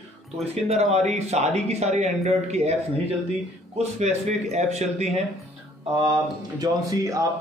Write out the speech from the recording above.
तो इसके अंदर हमारी सारी की सारी एंड्रॉयड की ऐप्स नहीं चलती, कुछ स्पेसिफिक ऐप्स चलती हैं जौन सी आप।